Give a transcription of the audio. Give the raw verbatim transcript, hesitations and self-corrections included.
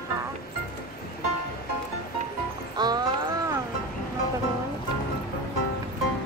คะ อ๋อ มาตรงนู้น